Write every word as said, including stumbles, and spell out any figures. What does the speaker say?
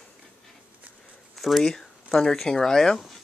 Three Thunder King Rai-Oh.